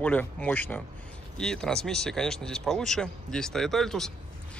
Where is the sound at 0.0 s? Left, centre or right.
Centre.